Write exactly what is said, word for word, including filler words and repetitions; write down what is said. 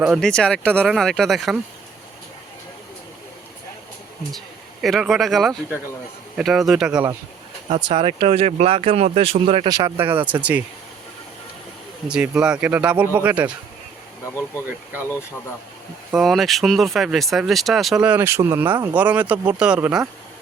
নিচে আরেকটা ধরেন, আরেকটা দেখান। জি। এটার কয়টা কালার? দুইটা কালার আছে। এটারও দুইটা কালার। আচ্ছা, আরেকটা ওই যে ব্ল্যাকের মধ্যে সুন্দর একটা শার্ট দেখা যাচ্ছে। জি জি, ব্ল্যাক, এটা ডাবল পকেটের। ডাবল পকেট, কালো সাদা। তো অনেক সুন্দর ফ্যাব্রিক্স, ফ্যাব্রিক্সটা আসলে অনেক সুন্দর না? গরমে তো পরতে পারবে না?